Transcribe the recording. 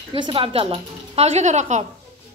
يوسف عبد الله، ها قد الرقم؟